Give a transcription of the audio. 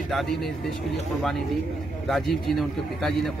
दादी ने इस देश के लिए कुर्बानी दी, राजीव जी ने, उनके पिताजी ने।